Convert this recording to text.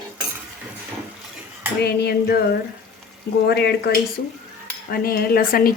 હવે એની અંદર ગોળ એડ કરીશું અને લસણની.